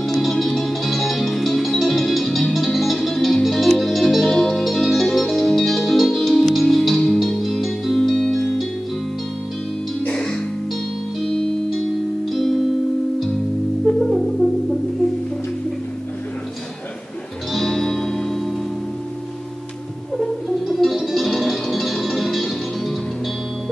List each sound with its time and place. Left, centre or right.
0.2 s music: centre
10.0 s music: centre
13.9 s music: centre
17.5 s music: centre
20.6 s music: centre